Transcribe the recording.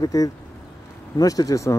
Că nu știu ce să.